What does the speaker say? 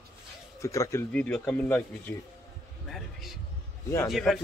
فكرك الفيديو كم من like بيجيب؟ ما بعرفش. يعني.